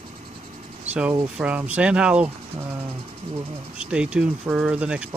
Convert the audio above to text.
So from Sand Hollow, stay tuned for the next part.